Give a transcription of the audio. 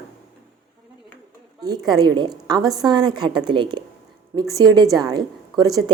ഈ കറിയുടെ അവസാന ഘട്ടത്തിലേക്ക് മിക്സിയുടെ ജാറിൽ കുറച്ച്.